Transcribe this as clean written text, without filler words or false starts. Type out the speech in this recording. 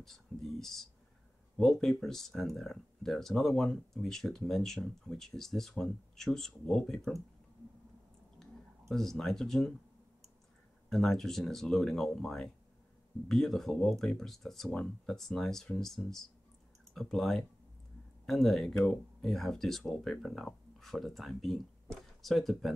These wallpapers, and there's another one we should mention, which is this one, choose wallpaper. This is Nitrogen, and Nitrogen is loading all my beautiful wallpapers. That's the one that's nice, for instance. Apply, and there you go, you have this wallpaper now for the time being. So it depends.